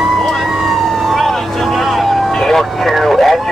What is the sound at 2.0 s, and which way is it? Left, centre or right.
Vehicle, centre.